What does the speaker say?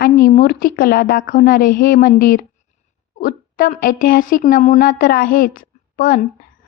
आणि मूर्तिकला दाखवणारे हे मंदिर उत्तम ऐतिहासिक नमुना तर आहेच, पण.